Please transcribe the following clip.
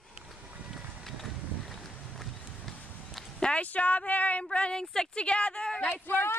Nice job, Harry and Brennan. Stick together. Nice work,